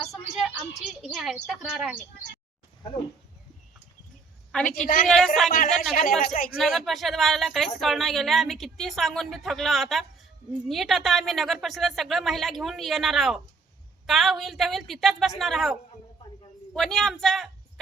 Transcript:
असं म्हणजे आमची हे आहे, तक्रार आहे. आम्ही किती वेळा सांगितलं, नगर परिषद वाल्याला काहीच कळणार गेलं. आम्ही किती सांगून मी थकलो. आता नीट आता आम्ही नगर परिषदेत सगळं महिला घेऊन येणार आहोत. का होईल ते होईल, तिथेच बसणार आहोत. कोणी आमचा.